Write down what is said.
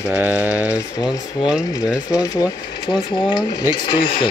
Swan, swan, swan, swan, swan, swan. Next station.